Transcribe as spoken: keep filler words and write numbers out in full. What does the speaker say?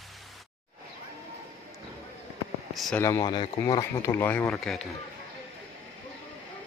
السلام عليكم ورحمة الله وبركاته.